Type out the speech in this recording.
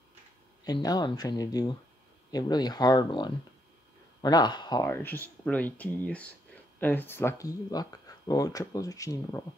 And now I'm trying to do a really hard one. Or not hard, just really tedious. It's Lucky Luck Roll Triples, which you need to roll.